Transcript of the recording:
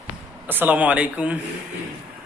আসসালামু আলাইকুম।